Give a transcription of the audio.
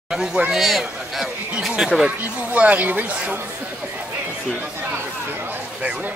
Il vous voit venir, il vous voit arriver, il se sauve. Ben oui.